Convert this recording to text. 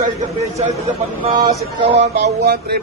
6 6 50 51 52 3.